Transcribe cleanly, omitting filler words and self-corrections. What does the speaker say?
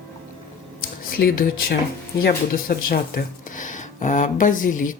Слідуюче, я буду саджати базилік.